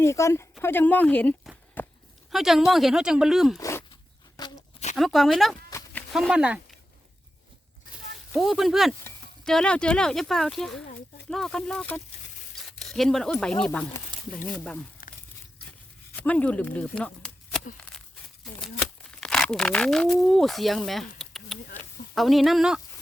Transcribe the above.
นี่ก่อนเขาจังมองเห็น เขาจังมองเห็นเขาจังบ่ลืม เอามากองไว้แล้ว ข้างบนล่ะ โอ้เพื่อนๆเจอแล้วเจอแล้วอย่าเปล่าเที่ย ล่อกันล่อกัน เห็นบ่ล่ะโอ้ยใบมีบังใบมีบัง มันอยู่หลืบๆเนาะ โอ้โหเสียงแหม เอานี่น้ำเนาะ